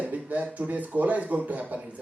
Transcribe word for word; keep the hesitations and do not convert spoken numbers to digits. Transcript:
Where today's Kola is going to happen. It's